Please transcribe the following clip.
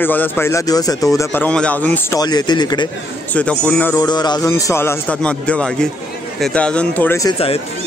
Because आज पहिला दिवस आहे, तो उद्या परवामध्ये अजून स्टॉल येतील इकडे. सो इथं पूर्ण रोडवर अजून स्टॉल असतात मध्यभागी. ते तर अजून थोडेसेच आहेत.